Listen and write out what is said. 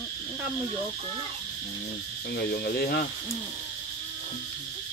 Nqa mus yuav kuv no. Nkawd yuav nkawd li ha.